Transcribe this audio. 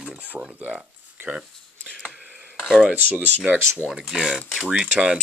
In front of that. Okay. All right, so this next one, again, 3 times